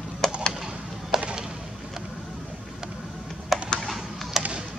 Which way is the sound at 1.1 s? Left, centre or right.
Centre.